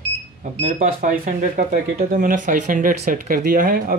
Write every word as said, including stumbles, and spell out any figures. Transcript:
अब मेरे पास पाँच सौ का पैकेट है तो मैंने पाँच सौ सेट कर दिया है। अब।